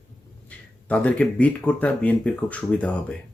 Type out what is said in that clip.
তাদেরকে বিট করতে বিএনপির খুব সুবিধা হবে।